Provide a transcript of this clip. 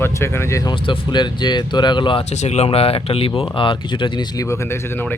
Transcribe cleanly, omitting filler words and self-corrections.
পাচ্ছ এখানে যে সমস্ত ফুলের যে তোড়াগুলো আছে সেগুলো আমরা একটা নিবো, আর কিছুটা জিনিস নিবো এখান থেকে, সেজন্য আমরা।